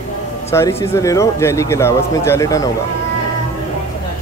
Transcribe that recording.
सारी चीज़ें ले लो जेली के अलावा, इसमें जेलेटन होगा।